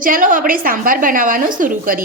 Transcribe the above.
ચાલો આપણે સાંભાર બનાવવાનો શરૂ કરીએ.